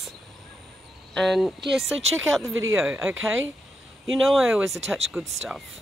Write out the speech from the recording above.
And yeah, so check out the video, okay? You know I always attach good stuff.